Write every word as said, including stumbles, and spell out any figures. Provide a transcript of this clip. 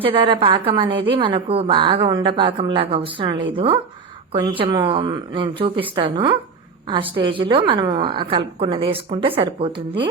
పంచదార పాకం అనేది మనకు బాగా ఉండపాకంలాగా అవసరం లేదు. కొంచెము నేను చూపిస్తాను. ఆ స్టేజ్లో మనము కలుపుకున్నది వేసుకుంటే సరిపోతుంది.